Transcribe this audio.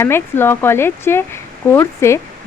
MX law college चे court से।